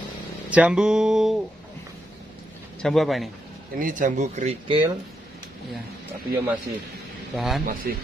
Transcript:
Jambu apa ini? Ini jambu kerikil. Ya. Tapi ya masih bahan masih.